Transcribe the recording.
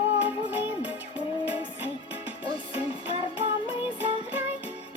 Линуть гуси, осінь фарбами заграй.